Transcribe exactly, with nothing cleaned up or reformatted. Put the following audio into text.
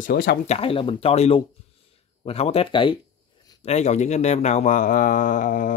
Sửa xong chạy là mình cho đi luôn, mình không có test kỹ. Đây, còn những anh em nào mà.